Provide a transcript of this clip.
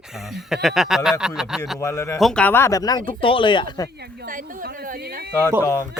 ตอนแรกคุยกับพี่อนุวัฒน์แล้วนะ ผมกะว่าแบบนั่งทุกโต๊ะเลยอ่ะ ใจตื้นเลยนี่นะ ก็จอง